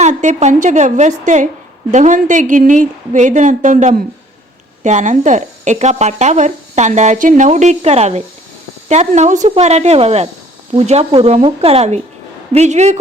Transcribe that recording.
ते पंचगव्यस्ते दहन ते गिनी वेदनतडम. त्यानंतर एका पाटावर तांदळाचे 9 ढीग करावेत. त्यात 9 सुपाऱ्या ठेवाव्यात. पूजा पूर्वमुख करावी. विजवी.